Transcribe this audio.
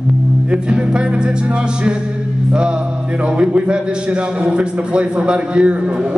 If you've been paying attention to our shit, you know, we've had this shit out that we're fixing to play for about a year. We're